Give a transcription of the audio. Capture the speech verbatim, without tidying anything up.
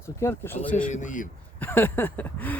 Але Цукерки, що це я її не їв.